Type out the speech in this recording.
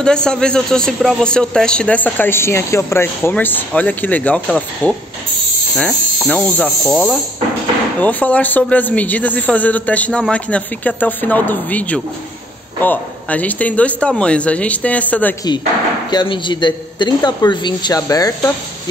Dessa vez eu trouxe pra você o teste dessa caixinha aqui, ó, pra e-commerce. Olha que legal que ela ficou, né? Não usa cola. Eu vou falar sobre as medidas e fazer o teste na máquina. Fique até o final do vídeo. Ó, a gente tem dois tamanhos. A gente tem essa daqui, que a medida é 30 por 20 aberta.